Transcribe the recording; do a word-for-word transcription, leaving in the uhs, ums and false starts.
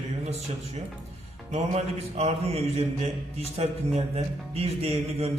Nasıl çalışıyor? Normalde biz Arduino üzerinde dijital pinlerden bir değerini gönderiyoruz.